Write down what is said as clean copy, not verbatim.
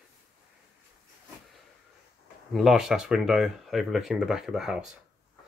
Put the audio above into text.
And large sash window overlooking the back of the house.